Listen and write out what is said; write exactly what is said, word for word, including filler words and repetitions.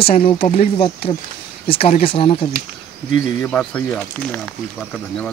हैं लोग, पब्लिक भी बात तरफ इस कार्य की सराहना कर रही है। जी जी, ये बात सही है आपकी, मैं आपको इस बात का धन्यवाद।